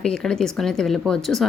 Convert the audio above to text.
ఇక్కడే తీసుకుని అయితే వెళ్ళిపోవచ్చు. సో.